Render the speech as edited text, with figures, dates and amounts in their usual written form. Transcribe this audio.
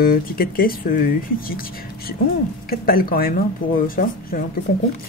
Ticket de caisse, oh, 4 balles quand même hein, pour ça, c'est un peu con-con.